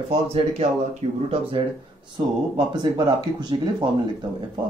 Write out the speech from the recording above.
F of z क्या होगा? Cube root of z. So वापस एक बार आपकी खुशी के लिए फॉर्मूला लिखता हूँ। F of